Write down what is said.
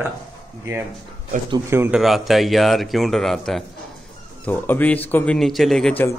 Game. और तू क्यों डराता है यार, क्यों डराता है? तो अभी इसको भी नीचे लेके चलते।